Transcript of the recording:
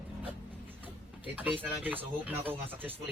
8 days na lang, Choy. So hope na ako nga successful.